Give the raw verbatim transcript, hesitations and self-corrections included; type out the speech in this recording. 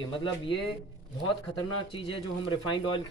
मतलब ये बहुत खतरनाक चीज़ है जो हम रिफाइंड ऑयल।